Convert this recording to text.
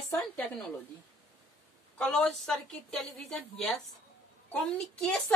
Technology. Close circuit television, yes. Communication.